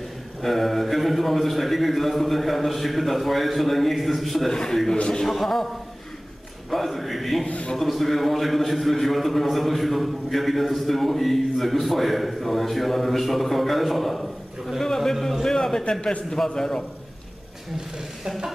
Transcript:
W każdym razie tu mamy coś takiego i w dodatku ten handlarz się pyta Twilight, czy ona nie chce sprzedać swojego rogu. Bardzo creepy, bo to by sugerowało, że jakby ona się zgodziła, to by ją zaprosił do gabinetu z tyłu i zrobił swoje. W tym momencie ona by wyszła trochę okaleczona. Byłaby Tempest 2.0.